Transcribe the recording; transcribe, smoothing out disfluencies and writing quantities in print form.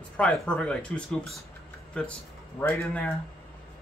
It's probably perfect, like 2 scoops fits right in there.